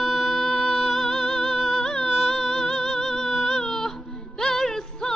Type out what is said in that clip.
Der.